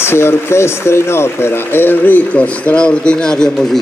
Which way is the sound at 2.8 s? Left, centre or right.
Centre.